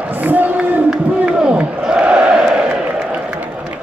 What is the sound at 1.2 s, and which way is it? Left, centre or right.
Battle cry, right.